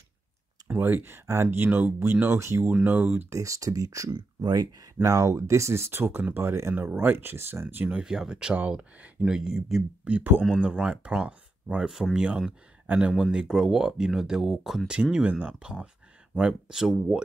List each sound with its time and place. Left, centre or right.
0.7 s speech: right
2.6 s speech: right
3.3 s speech: right
5.0 s speech: right
6.7 s speech: right
7.0 s speech: right
8.0 s speech: centre
10.0 s speech: right
11.9 s speech: centre
14.9 s speech: centre